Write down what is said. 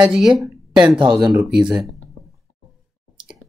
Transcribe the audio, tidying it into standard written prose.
है जी, ये 10,000 रुपीज है।